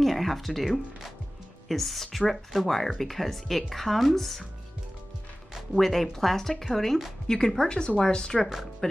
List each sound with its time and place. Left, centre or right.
0.0 s speech: centre
1.7 s speech: centre
5.8 s speech: centre